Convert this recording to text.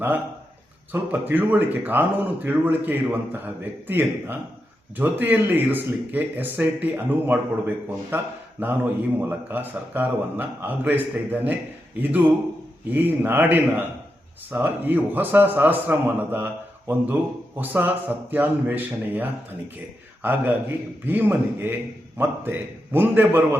ಸ್ವಲ್ಪ ತಿಳುವಳಿಕೆ, ಕಾನೂನು ತಿಳುವಳಿಕೆ ಇರುವಂತಹ ವ್ಯಕ್ತಿಯನ್ನು ಜೊತೆಯಲ್ಲಿ ಇರಿಸಲಿಕ್ಕೆ SIT ಅನುವು ಮಾಡಿಕೊಡ್ಬೇಕು ಅಂತ ನಾನು ಈ ಮೂಲಕ ಸರ್ಕಾರವನ್ನು ಆಗ್ರಹಿಸ್ತಾ ಇದ್ದೇನೆ. ಇದು ಈ ನಾಡಿನ ಈ ಹೊಸ ಸಹಸ್ರಮಾನದ ಒಂದು ಹೊಸ ಸತ್ಯಾನ್ವೇಷಣೆಯ ತನಿಖೆ. ಹಾಗಾಗಿ ಭೀಮನಿಗೆ ಮತ್ತೆ ಮುಂದೆ ಬರುವ.